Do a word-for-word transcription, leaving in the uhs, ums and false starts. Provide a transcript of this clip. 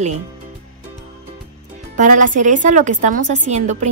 Para la cereza lo que estamos haciendo